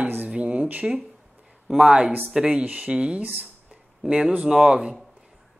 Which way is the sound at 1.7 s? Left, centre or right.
Centre.